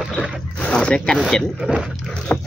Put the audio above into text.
Toàn sẽ canh chỉnh.